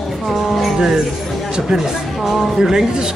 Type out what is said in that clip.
이제 Japanese. 이 language.